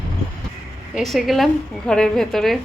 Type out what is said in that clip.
এসে গেলাম ঘরের ভেতরে।